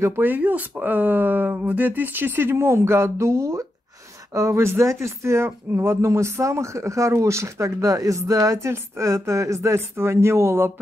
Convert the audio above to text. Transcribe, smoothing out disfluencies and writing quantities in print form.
Появилась в 2007 году в издательстве, в одном из самых хороших тогда издательств, это издательство «Неола.